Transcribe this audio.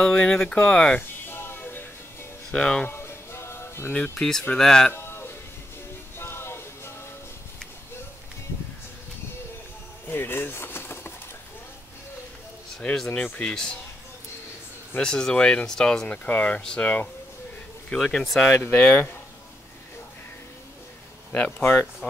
The way into the car. So, the new piece for that. Here it is. So here's the new piece. This is the way it installs in the car. So if you look inside there, that part